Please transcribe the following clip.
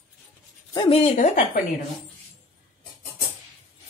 இப்போ மீதி இருக்கிறத கட் பண்ணிடணும்.